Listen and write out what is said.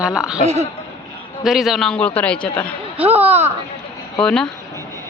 झाला. घरी जाऊन आंघोळ करायची आता. हो ना.